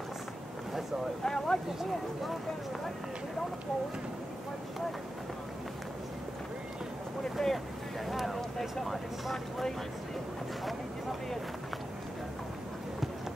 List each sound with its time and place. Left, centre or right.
1.2 s a sound: centre
7.3 s vehicle: centre
8.8 s speech: centre